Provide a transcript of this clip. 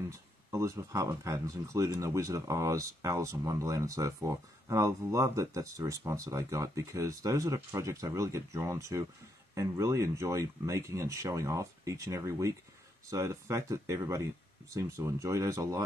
Elizabeth Hartman patterns, including the Wizard of Oz, Alice in Wonderland, and so forth. And I love that that's the response that I got, because those are the projects I really get drawn to and really enjoy making and showing off each and every week. So the fact that everybody seems to enjoy those a lot.